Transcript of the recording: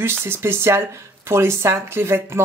C'est spécial pour les sacs, les vêtements.